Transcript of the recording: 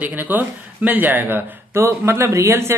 देखने को मिल जाएगा। तो मतलब रियल सेट।